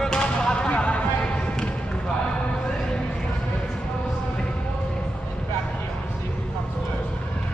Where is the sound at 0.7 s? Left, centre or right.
Left.